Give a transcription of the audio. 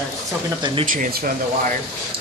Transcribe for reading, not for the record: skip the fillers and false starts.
Soaking up the nutrients from the water.